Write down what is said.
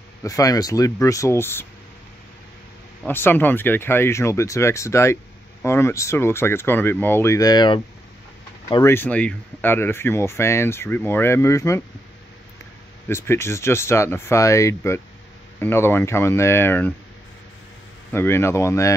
The famous lid bristles. I sometimes get occasional bits of exudate on them. It sort of looks like it's gone a bit mouldy there. I recently added a few more fans for a bit more air movement. This picture's just starting to fade, but another one coming there and maybe another one there.